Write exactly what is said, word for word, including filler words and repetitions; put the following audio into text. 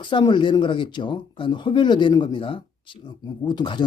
쌈을 내는 거라겠죠. 그러니까 호별로 내는 겁니다. 모든 가정.